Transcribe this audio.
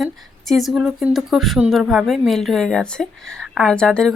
চিজগুলো কিন্তু খুব সুন্দরভাবে মেল্ট হয়ে গেছে। আর যাদের